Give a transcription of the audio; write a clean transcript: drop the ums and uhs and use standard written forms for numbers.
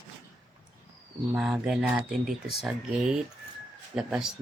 Umaga natin dito sa gate. Labas.